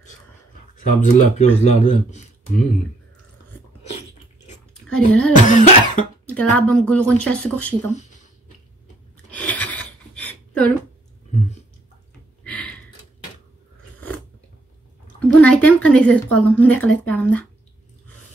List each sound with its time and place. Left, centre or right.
1.0 s speech: centre
4.8 s speech: centre
5.5 s speech: left
6.2 s a woman's voice: centre
9.3 s a sound: centre
12.4 s a sound: centre
13.9 s biting: centre
15.1 s a woman's voice: centre